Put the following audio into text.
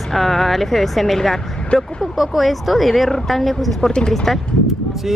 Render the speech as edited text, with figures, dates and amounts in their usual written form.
Al FBC Melgar. ¿Preocupa un poco esto de ver tan lejos Sporting Cristal? Sí.